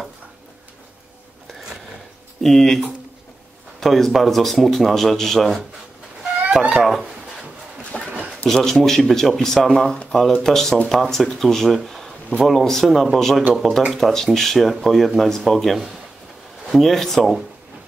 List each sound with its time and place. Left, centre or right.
2.4 s speech: centre
3.8 s speech: centre
6.7 s speech: centre
7.9 s a sound: centre
8.5 s speech: centre
13.5 s speech: centre